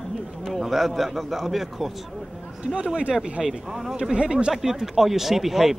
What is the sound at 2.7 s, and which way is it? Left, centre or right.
Speech, right.